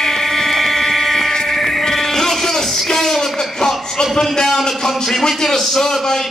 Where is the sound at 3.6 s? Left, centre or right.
Centre.